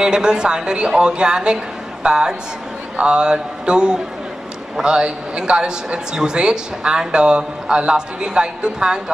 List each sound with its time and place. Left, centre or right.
0.0 s a man's voice: centre